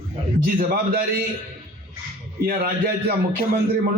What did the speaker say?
जी जबाबदारी या राज्याच्या मुख्यमंत्री म्हणून.